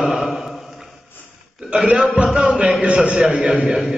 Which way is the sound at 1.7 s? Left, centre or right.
Right.